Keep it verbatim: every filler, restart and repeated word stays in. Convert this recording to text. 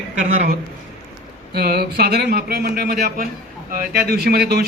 करणार आहोत. अ, साधारण महाप्रवाह मंडळामध्ये आपण अ, त्या दिवशीमध्ये दोनशे.